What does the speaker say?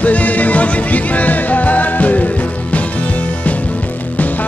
Baby, won't you keep me happy?